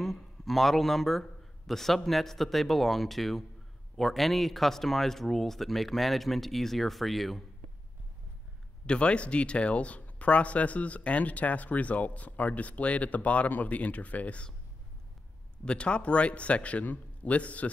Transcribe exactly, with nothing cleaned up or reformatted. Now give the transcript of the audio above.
Model number, the subnets that they belong to, or any customized rules that make management easier for you. Device details, processes, and task results are displayed at the bottom of the interface. The top right section lists a